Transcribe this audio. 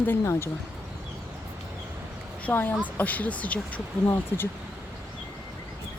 Mandalina ağacı var. Şu an yalnız aşırı sıcak, çok bunaltıcı.